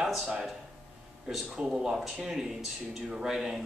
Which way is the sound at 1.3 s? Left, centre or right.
Centre.